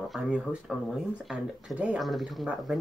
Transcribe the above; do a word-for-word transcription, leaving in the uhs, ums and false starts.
I'm your host, Owen Williams, and today I'm going to be talking about